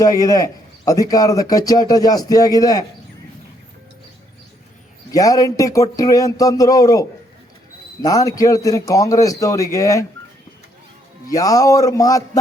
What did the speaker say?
ಆಗಿದೆ, ಅಧಿಕಾರದ ಕಚ್ಚಾಟ ಜಾಸ್ತಿ ಆಗಿದೆ. ಗ್ಯಾರಂಟಿ ಕೊಟ್ಟರು ಅಂತಂದ್ರು ಅವರು. ನಾನು ಕೇಳ್ತೀನಿ ಕಾಂಗ್ರೆಸ್ದವರಿಗೆ, ಯಾವ ಮಾತನ್ನ.